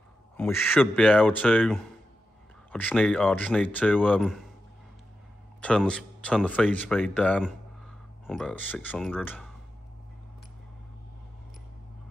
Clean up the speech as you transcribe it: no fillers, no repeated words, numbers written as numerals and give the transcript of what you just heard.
And we should be able to, I just need to turn the feed speed down about 600.